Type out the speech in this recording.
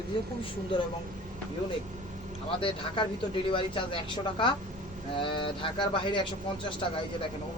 খুব সুন্দর এবং ইউনিক। আমাদের ঢাকার ভিতর ডেলিভারি চার্জ 100 টাকা, ঢাকার বাইরে 150 টাকা। এই যে দেখেন।